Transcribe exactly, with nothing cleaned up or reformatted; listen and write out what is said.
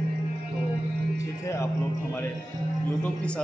तो ठीक है, आप लोग हमारे यूट्यूब के साथ।